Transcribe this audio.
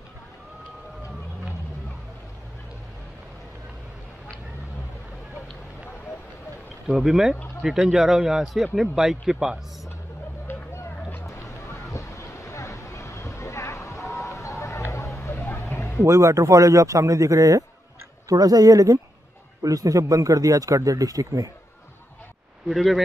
तो अभी मैं रिटर्न जा रहा हूँ यहाँ से अपने बाइक के पास। वही वाटरफॉल है जो आप सामने देख रहे हैं, थोड़ा सा ये, लेकिन पुलिस ने सब बंद कर दिया आज कर दिया डिस्ट्रिक्ट में। वीडियो के।